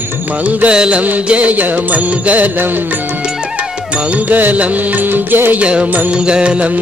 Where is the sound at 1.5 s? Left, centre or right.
Right.